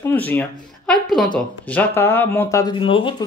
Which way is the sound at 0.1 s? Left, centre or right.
Centre.